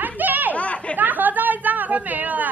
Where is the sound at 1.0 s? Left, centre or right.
Right.